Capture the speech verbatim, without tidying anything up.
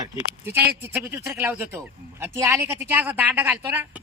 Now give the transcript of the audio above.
ठीक. तिच्या तिचं मी दुसरीकडे लावून देतो आणि ती आली का तिच्या असा दांडा घालतो ना.